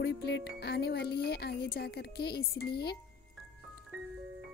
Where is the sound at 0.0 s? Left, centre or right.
Left.